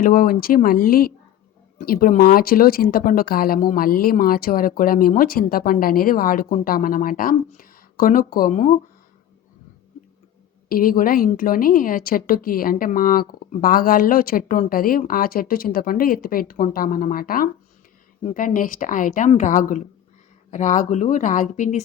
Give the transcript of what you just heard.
నిలువ ఉంచి మళ్ళీ ఇప్పుడు మార్చిలో చింతపండు కాలము, మళ్ళీ మార్చి వరకు కూడా మేము చింతపండు అనేది వాడుకుంటామన్నమాట, కొనుక్కోము. ఇవి కూడా ఇంట్లోనే చెట్టుకి, అంటే మా భాగాల్లో చెట్టు ఉంటుంది, ఆ చెట్టు చింతపండు ఎత్తి పెట్టుకుంటామన్నమాట. ఇంకా నెక్స్ట్ ఐటెం రాగులు. రాగిపిండి.